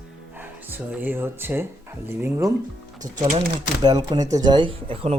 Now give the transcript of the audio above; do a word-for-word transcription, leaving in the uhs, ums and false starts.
So এই হচ্ছে living room. তো চলেন একটু ব্যালকনিতে যাই। এখনো।